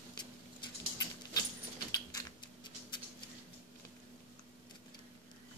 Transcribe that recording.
(no speech)